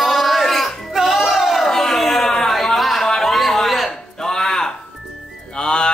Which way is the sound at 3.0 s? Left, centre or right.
Centre.